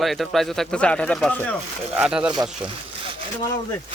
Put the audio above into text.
এটার প্রাইসও থাকতেছে 8500, 8500।